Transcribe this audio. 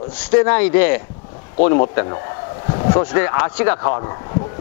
捨てないでここに持ってんの。そして足が変わるの。